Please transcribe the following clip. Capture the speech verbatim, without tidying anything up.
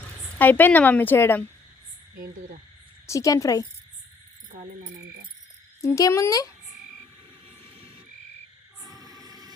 అయిపోయిందా మమ్మీ చేయడం? ఏంటిదిరా? Chicken fry. కాలేనా ఇంకా? ఇంకేముంది?